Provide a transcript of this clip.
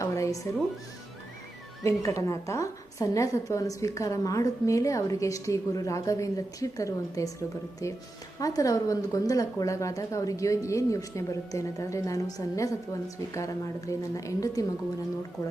ಅವರ ಹೆಸರು ವೆಂಕಟನಾಥ. ಸನ್ಯಾಸತ್ವವನ್ನು ಸ್ವೀಕಾರ ಮಾಡಿದ ಮೇಲೆ ಅವರಿಗೆ ಶ್ರೀ ಗುರು ರಾಘವೇಂದ್ರ ತೀರ್ಥರು ಅಂತ ಹೆಸರು ಬರುತ್ತೆ. ಆ ಥರ ಅವರು ಒಂದು ಗೊಂದಲಕ್ಕೆ ಒಳಗಾದಾಗ ಅವರಿಗೆ ಏನು ಯೋಚನೆ ಬರುತ್ತೆ ಅನ್ನೋದಾದರೆ, ನಾನು ಸನ್ಯಾಸತ್ವವನ್ನು ಸ್ವೀಕಾರ ಮಾಡಿದ್ರೆ ನನ್ನ ಹೆಂಡತಿ ಮಗುವನ್ನು ನೋಡ್ಕೊಳ್ಳೋಕೆ.